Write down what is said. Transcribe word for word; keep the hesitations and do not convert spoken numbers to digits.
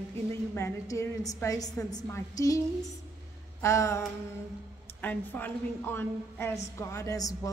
In the humanitarian space since my teens, um, and following on as God has willed.